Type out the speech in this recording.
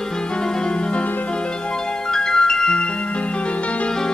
(no speech)